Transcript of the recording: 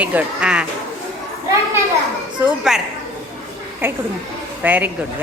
Good. Super. கை கொடுங்க. Very good.